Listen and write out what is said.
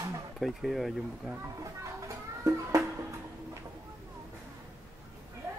20K យំបង្កើត។